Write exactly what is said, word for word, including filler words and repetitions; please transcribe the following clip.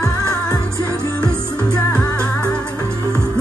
지금 이 순간.